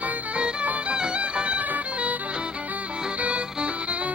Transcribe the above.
(no speech)